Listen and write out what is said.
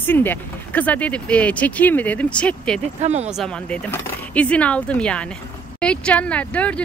De kıza dedim çekeyim mi dedim, çek dedi. Tamam o zaman dedim. İzin aldım yani. Evet canlar, dördünü.